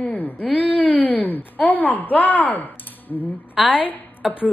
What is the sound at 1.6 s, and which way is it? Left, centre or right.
Speech, left.